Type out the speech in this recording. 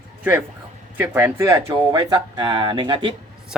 ช่วยแขวนเสื้อโชว์ไว้สัก1 อาทิตย์